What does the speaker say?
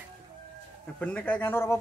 Bener kayak ngono ora.